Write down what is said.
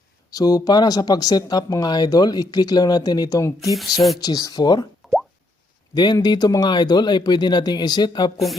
So para sa pag-set up mga idol, i-click lang natin itong Keep Searches For. Then dito mga idol ay pwede nating i-set up kung